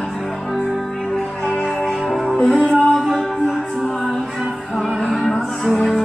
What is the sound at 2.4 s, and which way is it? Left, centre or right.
Music, centre.